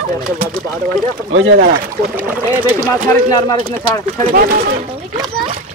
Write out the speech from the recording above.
ওই যে দাঁড়া, এই বেশি মাছ মারিস না, আর মারিস না, ছাড়।